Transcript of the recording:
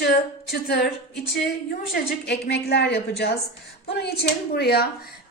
Çıtır, içi yumuşacık ekmekler yapacağız. Bunun için buraya